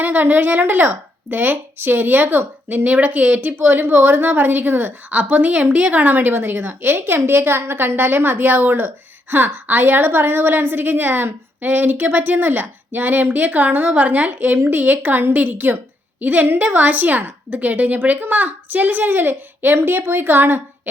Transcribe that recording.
കണ്ടു കഴിഞ്ഞാലുണ്ടല്ലോ ദേ ശരിയാക്കും, നിന്നെ ഇവിടെ കയറ്റിപ്പോലും പോകരുതെന്നാ പറഞ്ഞിരിക്കുന്നത്. അപ്പോൾ നീ MDയെ കാണാൻ വേണ്ടി വന്നിരിക്കുന്നു. എനിക്ക് MDയെ കണ്ടാലേ മതിയാവുള്ളൂ. അയാൾ പറയുന്ന പോലെ അനുസരിക്കാൻ എനിക്ക് പറ്റിയൊന്നുമില്ല. ഞാൻ MDയെ കാണുമെന്ന് പറഞ്ഞാൽ MDയെ കണ്ടിരിക്കും. ഇതെന്റെ വാശിയാണ്. ഇത് കേട്ട് കഴിഞ്ഞപ്പോഴേക്കും ആ ചെല്ല് ചെല്ല് ചെല്ല്, MDയെ പോയി കാണ്.